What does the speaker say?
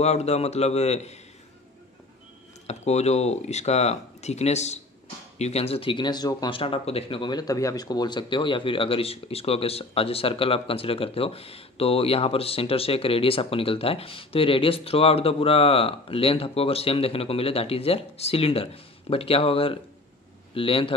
Out the मतलब आपको जो इसका thickness, you can say thickness जो कांस्टेंट आपको देखने को मिले तभी आप इसको बोल सकते हो, या फिर अगर इसको अगर as a circle आप कंसिडर करते हो तो यहाँ पर सेंटर से एक रेडियस आपको निकलता है, तो ये radius throughout the पूरा लेंथ आपको अगर सेम देखने को मिले that is a cylinder. But क्या हो अगर लेंथ।